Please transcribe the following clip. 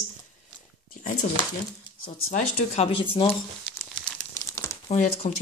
Die einzusortieren. So, zwei Stück habe ich jetzt noch. Und jetzt kommt